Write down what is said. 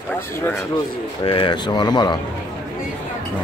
Places round. Yeah, so.